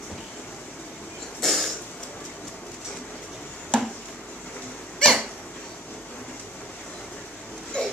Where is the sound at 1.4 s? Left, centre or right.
Centre.